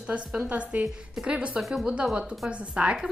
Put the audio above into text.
Šitas spintas, tai tikrai visokių būdavo tų pasisakymų.